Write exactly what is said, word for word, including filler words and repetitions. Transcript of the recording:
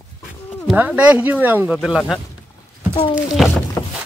ᱱᱟᱦᱟᱜ ᱰᱮ ᱦᱤᱡᱩᱜ ᱢᱮ ᱟᱢ ᱫᱚ ᱫᱮᱞᱟ ᱱᱟᱦᱟᱜ।